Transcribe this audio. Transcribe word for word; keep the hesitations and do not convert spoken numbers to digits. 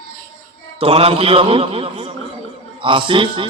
তোমার নাম কি বাবু? আসিফ।